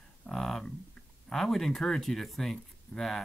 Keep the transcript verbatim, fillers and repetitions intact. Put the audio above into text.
Um, I would encourage you to think that.